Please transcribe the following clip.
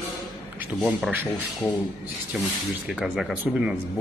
Чтобы он прошел школу системы «Сибирский казак», особенно.